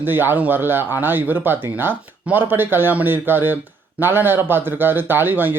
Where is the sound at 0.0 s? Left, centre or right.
Right.